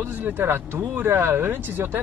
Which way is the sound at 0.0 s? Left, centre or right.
Right.